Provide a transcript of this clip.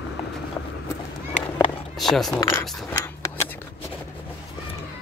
Сейчас новый поставлю пластик.